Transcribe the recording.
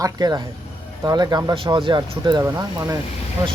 আটকে রাখে, তাহলে গামটা সহজে আর ছুটে যাবে না, মানে।